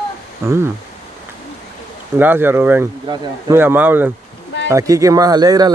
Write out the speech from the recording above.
Gracias, Rubén. Gracias. Muy amable. Aquí quien más alegra.